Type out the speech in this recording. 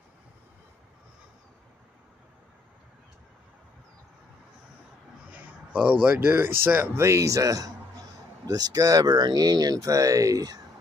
Oh, they do accept Visa, Discover, and UnionPay.